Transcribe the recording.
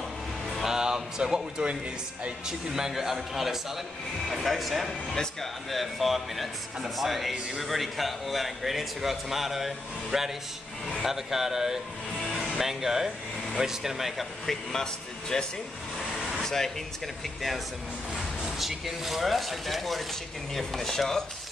So what we're doing is a chicken mango avocado salad. Okay, Sam? Let's go under 5 minutes. Under 5 minutes. So easy. We've already cut up all our ingredients. We've got tomato, radish, avocado, mango. We're just going to make up a quick mustard dressing. So Hin's going to pick down some chicken for us. We just bought a chicken here from the shop.